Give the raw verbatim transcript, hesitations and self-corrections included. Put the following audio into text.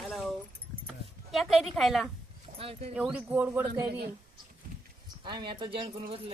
या कैरी खायला, एवढी गोड गोड कैरी. आम्ही आता जेवण करून बसलो.